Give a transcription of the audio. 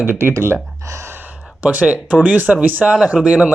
കിട്ടിയിട്ടില്ല. പക്ഷേ പ്രൊഡ്യൂസർ വിശാല ഹൃദയൻ.